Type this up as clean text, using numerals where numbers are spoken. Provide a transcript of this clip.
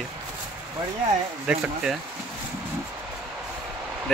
बढ़िया है, देख सकते हैं।